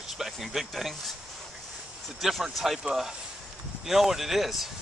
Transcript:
Expecting big things. It's a different type of, you know what it is?